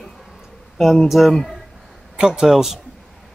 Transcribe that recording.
And cocktails.